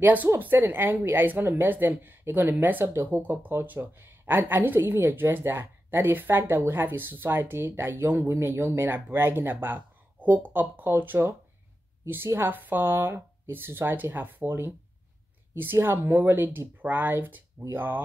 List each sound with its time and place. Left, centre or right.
0.0 s speech: right
2.9 s speech: right
3.3 s speech: right